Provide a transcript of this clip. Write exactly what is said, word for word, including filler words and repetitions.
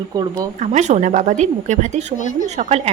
করব। আমার সোনা বাবাদের মুখে ভাতের সময় হলো সকাল।